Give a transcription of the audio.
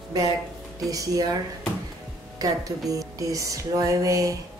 Bag this year got to be this Loewe.